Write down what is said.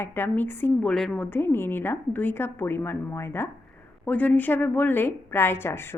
একটা মিক্সিং বোলের মধ্যে নিয়ে নিলাম 2 কাপ পরিমাণ ময়দা, ওজন হিসাবে বললে প্রায় 400।